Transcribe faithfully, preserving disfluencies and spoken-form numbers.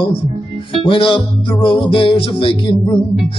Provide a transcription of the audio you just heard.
When up the road there's a vacant room.